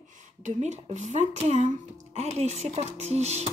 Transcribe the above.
2021. Allez, c'est parti.